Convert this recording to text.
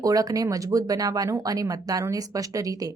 ઓળખને મજબૂત બનાવવાનું અને મતદારોને સ્પષ્ટ રીતે.